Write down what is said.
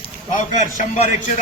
भावकर 100, 100.